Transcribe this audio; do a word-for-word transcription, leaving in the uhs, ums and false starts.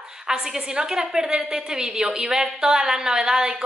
Así que si no quieres perderte este vídeo y ver todas las novedades y